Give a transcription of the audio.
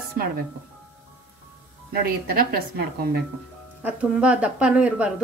Press ಮಾಡಬೇಕು ನೋಡಿ, ಈ ಥರ ಪ್ರೆಸ್ ಮಾಡ್ಕೊಬೇಕು. ಅದು ತುಂಬ ದಪ್ಪನೂ ಇರಬಾರ್ದು.